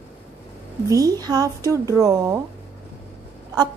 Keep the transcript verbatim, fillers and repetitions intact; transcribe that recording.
We have to draw a